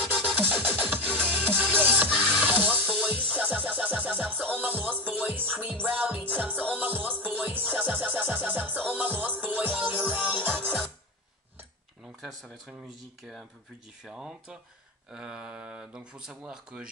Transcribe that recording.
Donc là, ça va être une musique un peu plus différente. Donc faut savoir que